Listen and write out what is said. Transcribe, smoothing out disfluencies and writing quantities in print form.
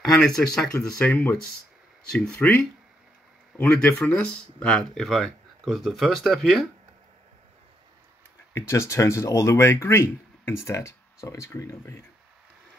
And it's exactly the same with scene 3. Only difference is that if I go to the first step here, it just turns it all the way green instead. So it's green over here.